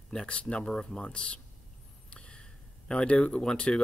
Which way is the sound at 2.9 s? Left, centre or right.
Centre.